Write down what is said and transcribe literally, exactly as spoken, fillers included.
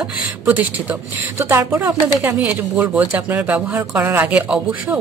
প্রতিষ্ঠিত। তো তারপরে আপনাদেরকে আমি এটা বলবো যে আপনারা ব্যবহার করার আগে অবশ্যই।